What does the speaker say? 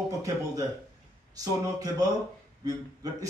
Cable there. Sono cable. We got.